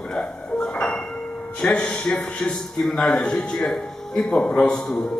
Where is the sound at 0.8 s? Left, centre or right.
Centre.